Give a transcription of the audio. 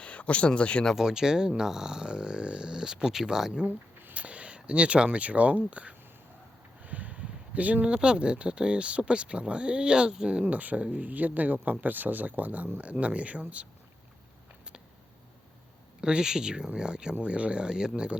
Oszczędza się na wodzie, na spłukiwaniu. Nie trzeba myć rąk. Wiecie, no naprawdę, to jest super sprawa. Ja noszę jednego pampersa, zakładam na miesiąc. Ludzie się dziwią, jak ja mówię, że ja jednego